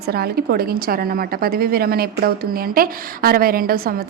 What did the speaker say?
సంవత్సరాలకి పొడిగించారన్నమాట. పదవీ విరమణ ఎప్పుడవుతుంది అంటే 62వ సంవత్సరం.